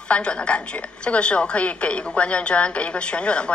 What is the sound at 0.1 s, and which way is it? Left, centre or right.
A woman's voice, left.